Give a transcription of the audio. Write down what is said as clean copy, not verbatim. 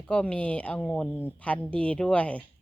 ก็มีองุ่นพันธุ์ดีด้วย